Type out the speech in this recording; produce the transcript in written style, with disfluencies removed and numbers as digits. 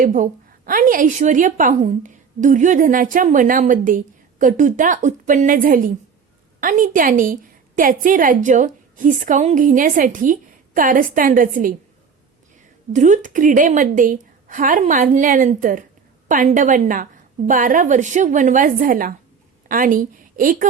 वैभव आणि ऐश्वर पाहून दुर्योधनाच्या मनामध्ये कटुता उत्पन्न झाली आणि त्याने त्याचे राज्य हिसकावून घेण्यासाठी कारस्थान रचले. द्यूत क्रीडेमध्ये हार मानल्यानंतर पांडवांना 12 वर्ष वनवास झाला आणि एक.